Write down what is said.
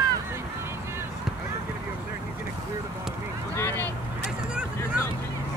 Hudson's gonna be over there, and he's gonna clear the ball to me. Go, Damien.